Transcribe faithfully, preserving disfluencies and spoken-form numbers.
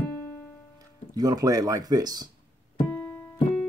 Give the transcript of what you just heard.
You're gonna play it like this.